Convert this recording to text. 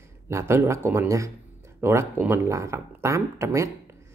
Là tới lô đất của mình nha. Lô đất của mình là rộng 800 m.